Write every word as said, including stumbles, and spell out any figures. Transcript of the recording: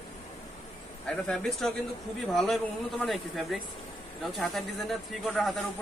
আর এটা ফ্যাব্রিক্সটাও কিন্তু খুবই ভালো এবং উন্নত মানের একটি ফ্যাব্রিক্স। এটা হচ্ছে হাতার ডিজাইনটা থ্রি কোয়ার্টার হাতার উপর।